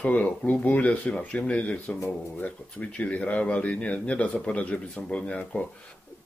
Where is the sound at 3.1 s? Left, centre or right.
Left.